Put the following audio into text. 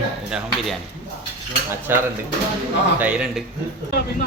രഹം ബിരിയാണി, അച്ചാറുണ്ട്, തൈരുണ്ട്.